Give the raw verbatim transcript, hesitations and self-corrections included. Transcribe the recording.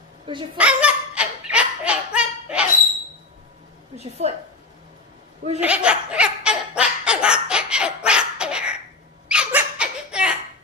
Where's your foot? Where's your foot? Where's your foot?